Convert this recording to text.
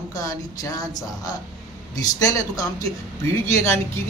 आमकां आनी चान्स आहा दिसतलें तुका आमचे पिळगेक आनी कितें.